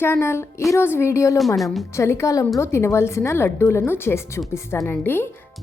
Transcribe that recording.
Channel. ఈరోజు వీడియోలో మనం చలికాలంలో తినవలసిన లడ్డూలను చేసి చూపిస్తానండి.